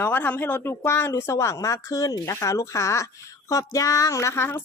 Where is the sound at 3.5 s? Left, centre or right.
Left.